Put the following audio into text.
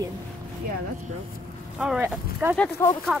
Yeah, that's broke. Alright, guys, I have to call the cops.